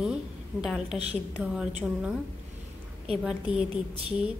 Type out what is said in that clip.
ডালটা সিদ্ধ হওয়ার জন্য। এবার দিয়ে দিচ্ছি।